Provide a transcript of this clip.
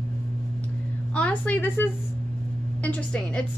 Honestly, this is interesting. It's